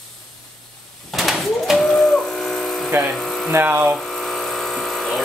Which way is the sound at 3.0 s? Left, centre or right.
Centre.